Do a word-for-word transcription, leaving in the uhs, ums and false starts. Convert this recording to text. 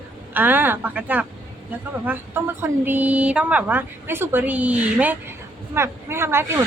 อ่าปากกระจับ แล้วก็แบบว่าต้องเป็นคนดีต้องแบบว่าไม่สูบบุหรี่ไม่ แบบไม่ทำร้ายสิ่งแวด